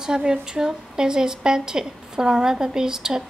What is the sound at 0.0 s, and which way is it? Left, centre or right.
A woman's voice, centre.